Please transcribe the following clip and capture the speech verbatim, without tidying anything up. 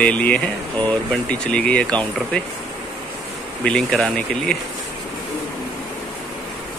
ले लिए हैं और बंटी चली गई है काउंटर पे बिलिंग कराने के लिए।